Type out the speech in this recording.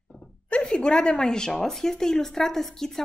În figura de mai jos este ilustrată schița.